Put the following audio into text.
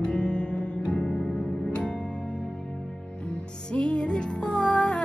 And seal it for.